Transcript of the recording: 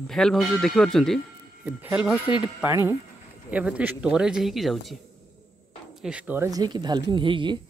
ଭେଲ୍ଭ house ଦେଖିପାରୁଛନ୍ତି, ଏ ଭେଲ୍ଭ ହାଉସ୍ରେ ଏଇଠି ପାଣି ଏ ଭିତରେ ଷ୍ଟୋରେଜ୍ ହେଇକି ଯାଉଛି। ଏ ଷ୍ଟୋରେଜ୍ ହେଇକି ଭ୍ୟାଲଭିଂ ହେଇକି।